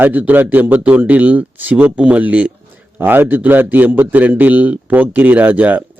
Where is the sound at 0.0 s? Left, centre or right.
Right.